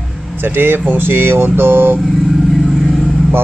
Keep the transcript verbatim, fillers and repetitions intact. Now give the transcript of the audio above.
Jadi fungsi untuk